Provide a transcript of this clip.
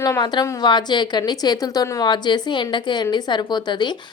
మాత్రం వాష్ చేయకండి, చేతులతో వాష్ చేసి ఎండకేయండి, సరిపోతుంది.